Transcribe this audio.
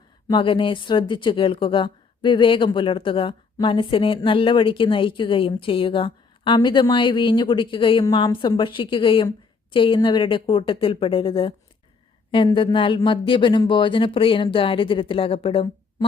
മകനെ, ശ്രദ്ധിച്ചു കേൾക്കുക, വിവേകം പുലർത്തുക, മനസ്സിനെ നല്ല വഴിക്ക് നയിക്കുകയും ചെയ്യുക. അമിതമായി വീഞ്ഞു കുടിക്കുകയും മാംസം ഭക്ഷിക്കുകയും ചെയ്യുന്നവരുടെ കൂട്ടത്തിൽപ്പെടരുത്. എന്തെന്നാൽ മദ്യപനും ഭോജനപ്രിയനും ദാരിദ്ര്യത്തിലകപ്പെടും.